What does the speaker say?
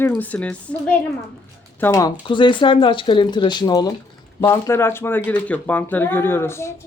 Misiniz? Bu benim ama. Tamam. Kuzey, sen de aç kalem tıraşını oğlum. Bantları açmana gerek yok. Bantları görüyoruz.